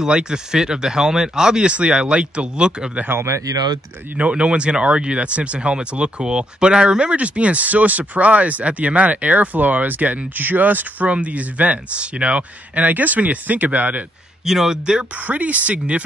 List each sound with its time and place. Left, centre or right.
0.0 s speech: centre
3.2 s speech: right
4.2 s speech: right
14.4 s speech: centre
15.2 s speech: right